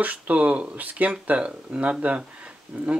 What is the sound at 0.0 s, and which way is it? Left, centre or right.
Speech, right.